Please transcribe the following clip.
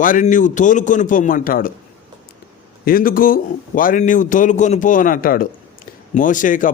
వారిని నీవు తోలుకొని పోమంటాడు. ఎందుకు వారిని నీవు తోలుకొని పో అని అంటాడు? మోషేకి.